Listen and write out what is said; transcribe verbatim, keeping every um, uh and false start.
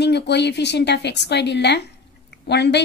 இங்கே coefficient of X squared இல்லை, one by.